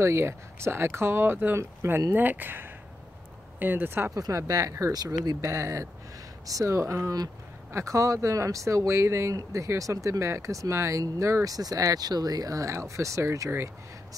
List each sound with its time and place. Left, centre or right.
0.0 s speech: right
4.1 s speech: right
4.9 s speech: right
5.5 s speech: right
9.3 s speech: right